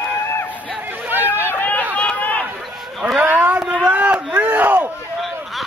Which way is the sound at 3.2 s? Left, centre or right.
Right.